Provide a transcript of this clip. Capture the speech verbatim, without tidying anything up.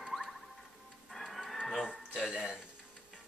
Nope, dead end.